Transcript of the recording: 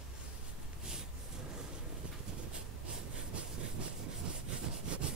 (no speech)